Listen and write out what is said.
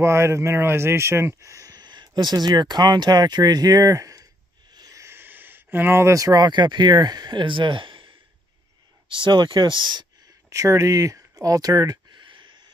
Wide of mineralization. This is your contact right here. And all this rock up here is a silicous, cherty, altered.